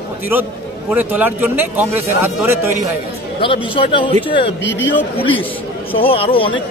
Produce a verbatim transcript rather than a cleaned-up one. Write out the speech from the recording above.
প্রতিরোধ করে তোলার জন্য কংগ্রেসের হাত ধরে তৈরি হয়ে গেছে। দাদা, বিষয়টা হচ্ছে বিডিও, পুলিশ সহ আরো অনেক।